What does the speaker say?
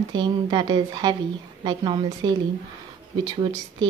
Something that is heavy, like normal saline, which would stay.